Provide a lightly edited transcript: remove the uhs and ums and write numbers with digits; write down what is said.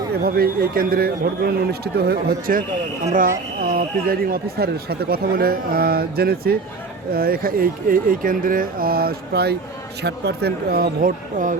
এভাবেই এই কেন্দ্রে ভোট গ্রহণ অনুষ্ঠিত হচ্ছে। আমরা প্রিজাইডিং অফিসারের সাথে কথা বলে জেনেছি এই কেন্দ্রে প্রায় 60% ভোট।